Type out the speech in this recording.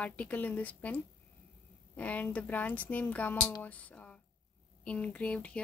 Article in this pen, and the brand's name Gamma was engraved here.